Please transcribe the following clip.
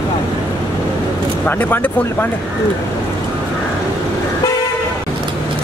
Pandey Pandey phone ले पांडे।